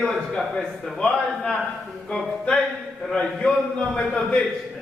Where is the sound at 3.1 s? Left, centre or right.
Centre.